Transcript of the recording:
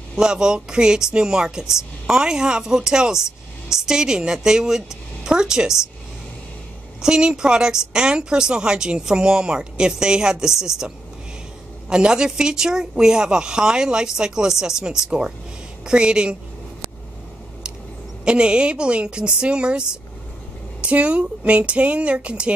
Level creates new markets. I have hotels stating that they would purchase cleaning products and personal hygiene from Walmart if they had the system. Another feature, we have a high life cycle assessment score, enabling consumers to maintain their containers.